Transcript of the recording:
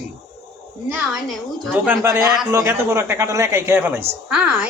না, হয় না, ওই যে দোকান পারে এক লোক এত বড় একটা কাঁঠাল একাই খেয়ে ফেলাইছে। হ্যাঁ।